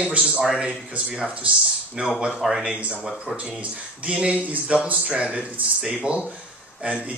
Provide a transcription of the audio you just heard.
Versus RNA, because we have to know what RNA is and what protein is. DNA is double-stranded, it's stable, and it